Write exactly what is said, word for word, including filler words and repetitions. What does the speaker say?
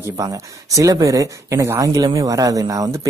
சில பேர் எனக்கு ஆங்கிலமே வராது, நான் வந்து.